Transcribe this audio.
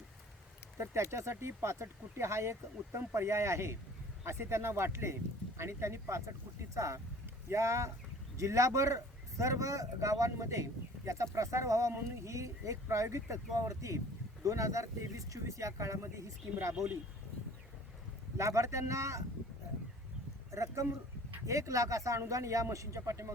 तर त्याच्यासाठी पाचटकुट्टी हा एक उत्तम पर्याय आहे असे त्यांना वाटले आणि त्यांनी पाचटकुट्टीचा या जिल्हाभर सर्व गावांमध्ये याचा प्रसार व्हावा म्हणून ही एक प्रायोगिक तत्वावरती 2023-24 या काळामध्ये ही स्कीम राबवली. लाभार्थ्यांना रक्कम 1 लाख असा अनुदान या मशीनच्या पाठीमागे.